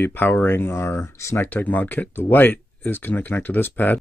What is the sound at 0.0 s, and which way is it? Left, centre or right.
Speech, centre.